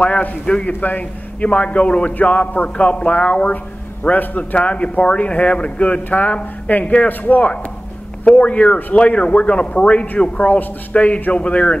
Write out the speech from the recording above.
Class, you do your thing. You might go to a job for a couple of hours. The rest of the time, you're partying, having a good time. And guess what? 4 years later, we're going to parade you across the stage over there in